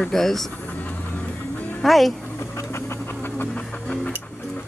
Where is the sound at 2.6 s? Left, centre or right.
Left.